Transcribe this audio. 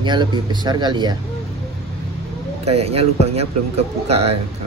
Lebih besar kali ya. Kayaknya lubangnya belum kebuka ya.